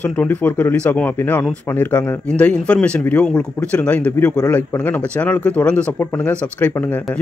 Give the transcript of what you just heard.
2024க்கு release ஆகும் அப்படின்னு announce பண்ணியிருக்காங்க. இந்த இன்ஃபர்மேஷன் வீடியோ உங்களுக்கு பிடிச்சிருந்தா இந்த வீடியோக்கு ஒரு லைக் பண்ணுங்க. நம்ம சேனலுக்கு தொடர்ந்து சப்போர்ட் பண்ணுங்க, சப்ஸ்கிரைப் பண்ணுங்க.